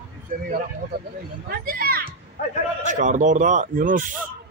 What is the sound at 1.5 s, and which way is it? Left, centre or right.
A man's voice, right.